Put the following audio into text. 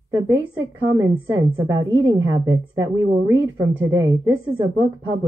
The basic common sense about eating habits that we will read from today. This is a book published.